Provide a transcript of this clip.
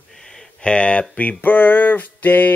Happy birthday.